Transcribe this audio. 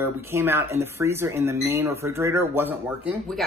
We came out and the freezer in the main refrigerator wasn't working. We got